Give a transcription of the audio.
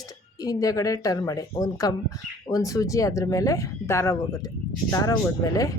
ಹಿಂದೆಗಡೆ ಟರ್ನ್ ಮಾಡಿ ಒಂದು ಸೂಜಿ ಅದ್ರ ಮೇಲೆ ದಾರ ಹೋಗುತ್ತೆ. ದಾರ ಹೋದ್ಮೇಲೆ.